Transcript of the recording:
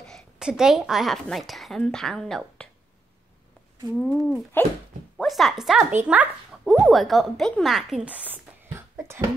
Today I have my £10 note. Ooh, hey, what's that? Is that a Big Mac? Ooh, I got a Big Mac in a 10.